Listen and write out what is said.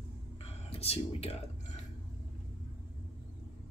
Let's see what we got.